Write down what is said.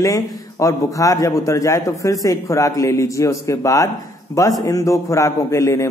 लें और बुखार जब उतर जाए तो फिर से एक खुराक ले लीजिए। उसके बाद बस इन दो खुराकों के लेने।